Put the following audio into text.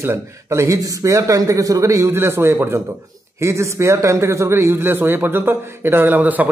তাহলে his spare time থেকে শুরু করে ইউজলেস ওয়ে পর্যন্ত, his spare time থেকে শুরু করে ইউজলেস ওয়ে পর্যন্ত, এটা হয়ে গেল আমাদের।